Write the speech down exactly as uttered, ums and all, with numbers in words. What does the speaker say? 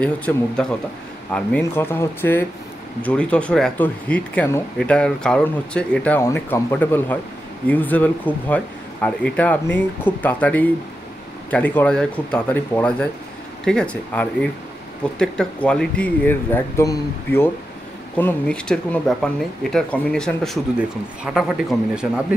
এই হচ্ছে মুদ্রা কথা। আর মেন কথা হচ্ছে জরি তসর এত হিট কেন, এটার কারণ হচ্ছে এটা অনেক কমফোর্টেবল হয়, ইউজেবল খুব হয়, আর এটা আপনি খুব তাড়াতাড়ি ক্যারি করা যায়, খুব তাড়াতাড়ি পরা যায়, ঠিক আছে। আর এর প্রত্যেকটা কোয়ালিটি এর একদম পিওর, কোনো মিক্সডের কোনো ব্যাপার নেই। এটার কম্বিনেশানটা শুধু দেখুন, ফাটাফাটি কম্বিনেশান। আপনি।